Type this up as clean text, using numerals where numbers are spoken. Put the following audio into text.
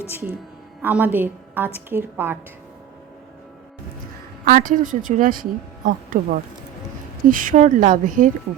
আমাদের আজকের পাঠ। 1884 অক্টোবর, ঈশ্বর লাভের।